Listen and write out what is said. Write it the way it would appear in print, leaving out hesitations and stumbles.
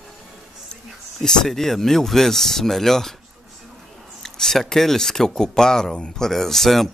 E seria mil vezes melhor se aqueles que ocuparam, por exemplo,